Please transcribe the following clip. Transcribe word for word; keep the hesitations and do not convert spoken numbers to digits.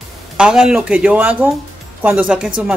Hagan lo que yo hago cuando saquen sus